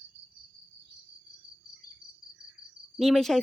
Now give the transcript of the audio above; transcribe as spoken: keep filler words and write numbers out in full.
นี่ไม่ใช่